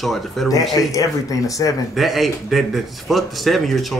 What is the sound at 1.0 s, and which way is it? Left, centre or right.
Speech, left.